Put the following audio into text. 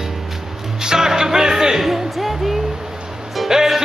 Chaque baiser est